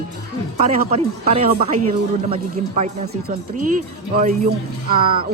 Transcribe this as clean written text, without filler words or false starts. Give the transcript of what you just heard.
Pareho pa rin, pareho ba kayo ni Ruru na magiging part ng season 3 or yung